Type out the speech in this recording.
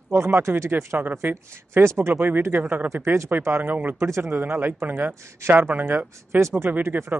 Welcome back to V2K Photography. ஃபேஸ்புக்கில் போய் V2K photography page போய் பாருங்கள். உங்களுக்கு பிடிச்சிருந்ததுன்னா லைக் பண்ணுங்கள், ஷேர் பண்ணுங்கள். ஃபேஸ்புக்கில் V2K.